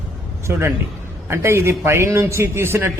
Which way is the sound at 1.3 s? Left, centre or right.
Right.